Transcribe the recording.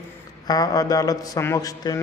આ અદાલત સમક્ષ તેની.